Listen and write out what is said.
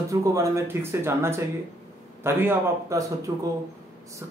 शत्रु के बारे में ठीक से जानना चाहिए, तभी आप आपका शत्रु को।